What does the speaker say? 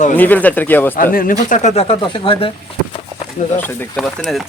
Nipple চারটার কি অবস্থা? আর নিপুল চারটা দেখা দর্শক ভাইদের। দর্শক দেখতে পাচ্ছেন, এই যে।